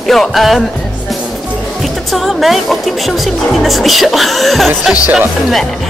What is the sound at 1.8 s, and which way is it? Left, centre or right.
Speech, centre.